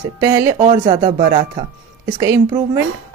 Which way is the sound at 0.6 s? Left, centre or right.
Right.